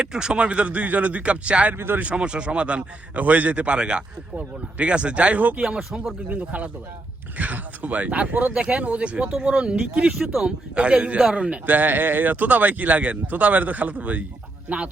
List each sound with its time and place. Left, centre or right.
0.0 s a man's voice: centre
1.7 s speech: right
2.0 s a man's voice: right
5.5 s a man's voice: centre
6.2 s speech: right
8.5 s a man's voice: right
10.1 s speech: centre
10.8 s a man's voice: right